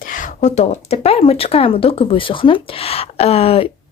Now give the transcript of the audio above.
Готово. Тепер ми чекаємо, доки висохне.